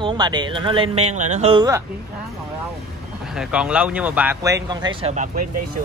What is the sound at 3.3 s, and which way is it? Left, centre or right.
Speech, centre.